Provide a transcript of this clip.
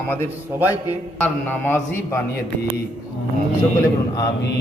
আমাদের সবাইকে আর নামাজি বানিয়ে দিক। সকলে বলুন আমিন।